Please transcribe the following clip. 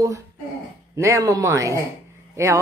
É. Né, mamãe? É. É a